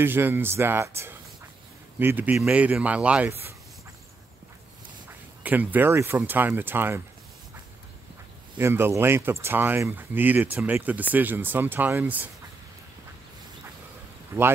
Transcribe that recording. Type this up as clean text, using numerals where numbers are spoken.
Decisions that need to be made in my life can vary from time to time in the length of time needed to make the decision. Sometimes life